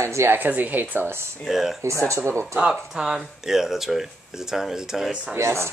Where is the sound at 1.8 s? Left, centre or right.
Right.